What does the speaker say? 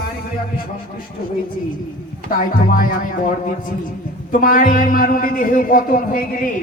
আমি সন্তুষ্ট হয়েছি, তাই তোমায় আমি বর দিচ্ছি। তোমার এই মানবী দেহ পতন হয়ে গেলে।